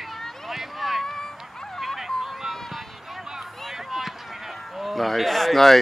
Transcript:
Nice, nice.